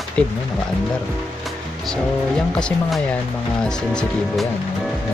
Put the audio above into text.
Active, no? Naka-under. So, yan kasi mga yan, mga sensitibo yan, no?